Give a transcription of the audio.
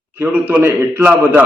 ખેડૂતોને એટલા બધા.